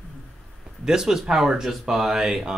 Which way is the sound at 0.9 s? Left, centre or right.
Centre.